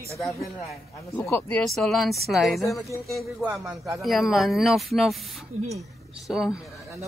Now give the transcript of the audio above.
Look up there, so landslide. Yeah, man, nuff, nuff. So.